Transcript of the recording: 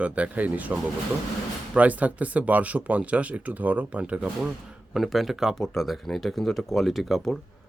দেখাইনি সম্ভবত। প্রাইস থাকতেছে 1250। একটু ধরো প্যান্টের কাপড়, মানে প্যান্টের কাপড়টা দেখেন, এটা কিন্তু একটা কোয়ালিটি কাপড়।